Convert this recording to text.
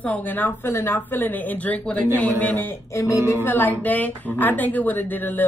Song and I'm feeling it, and Drake would have came in it and made me feel like that. I think it would have did a little.